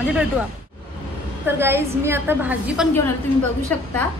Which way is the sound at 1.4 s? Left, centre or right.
Centre.